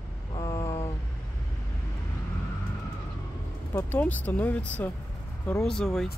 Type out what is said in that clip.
А потом становится розовой.